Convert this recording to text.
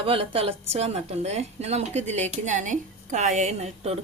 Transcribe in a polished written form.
അതുപോലെ തിളച്ച് വന്നിട്ടുണ്ട്. ഇനി നമുക്കിതിലേക്ക് ഞാൻ കായ ഇട്ട് കൊടുക്കാം.